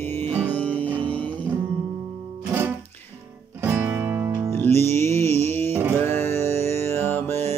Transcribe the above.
Libera me.